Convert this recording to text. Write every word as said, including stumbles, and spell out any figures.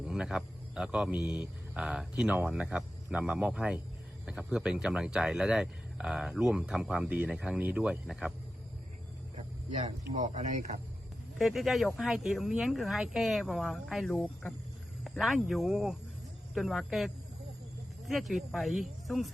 นะครับ แล้วก็มีอ่าที่นอนนะครับนำมามอบให้นะครับ เพื่อเป็นกำลังใจและได้อ่าร่วมทำความดีในครั้งนี้ด้วยนะครับ ครับอยากบอกอะไรครับ แต่ที่จะยกให้ที่ตรงนี้คือให้แกเพราะว่าให้ลูกกับ หล้านอยู่ จนว่าแก เสียชีวิตไปสง